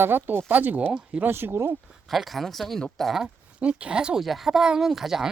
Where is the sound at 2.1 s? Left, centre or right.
Centre.